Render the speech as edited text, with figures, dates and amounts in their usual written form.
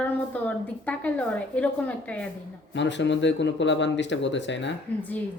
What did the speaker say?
মতো ওর দিক তাকাইলে ওরা এরকম একটা ইয়া দিই না। মানুষের মধ্যে কোনো পোলাপান ডিস্টার্ব করতে চায় না? জি।